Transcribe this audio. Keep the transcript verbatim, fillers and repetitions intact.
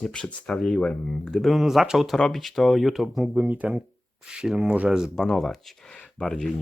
Nie przedstawiłem. Gdybym zaczął to robić, to YouTube mógłby mi ten film może zbanować bardziej.